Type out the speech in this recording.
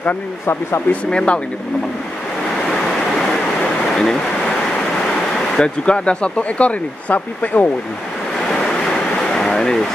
Kan sapi-sapi simental ini teman-teman. Ini. Dan juga ada satu ekor ini sapi PO ini. Nah, ini.